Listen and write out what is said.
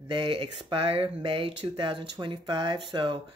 They expire May 2025, so